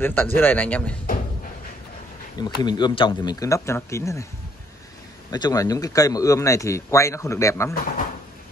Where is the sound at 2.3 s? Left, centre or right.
Centre.